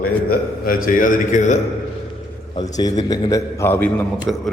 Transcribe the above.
കളയരുത്, അത് ചെയ്യാതിരിക്കരുത്. അത് ചെയ്തില്ലെങ്കിൽ ഭാവിയിൽ നമുക്ക് ഒരു